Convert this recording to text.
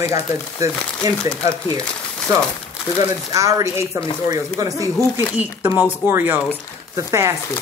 We got the infant up here. So I already ate some of these Oreos. We're going to see who can eat the most Oreos the fastest.